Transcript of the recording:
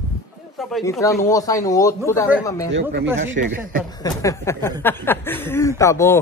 Eu trabalhei, Entrando um ou saindo outro, tudo é a mesma merda. Eu, pra mim, já chega. Tá bom.